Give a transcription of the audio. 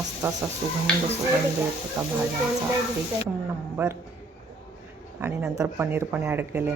मस्त असा सुगंध सुगंध येत होता भाज्यांचा, एकदम नंबर. आणि नंतर पनीर पण ॲड केले.